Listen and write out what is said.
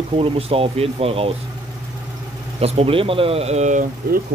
Ölkohle muss da auf jeden Fall raus. Das Problem an der Ölkohle